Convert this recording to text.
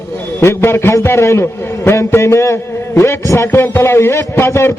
एक बार खासदार राहिलो, पण त्याने एक साठवण तलाव एक पाजावर.